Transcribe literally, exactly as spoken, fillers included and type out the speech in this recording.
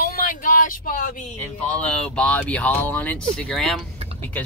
Oh my gosh, Bobby. And follow Bobby Hall on Instagram because.